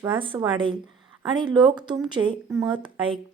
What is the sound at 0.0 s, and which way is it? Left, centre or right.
A woman's voice, centre.